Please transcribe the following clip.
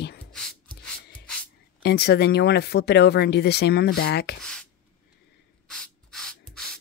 And so then you'll want to flip it over and do the same on the back.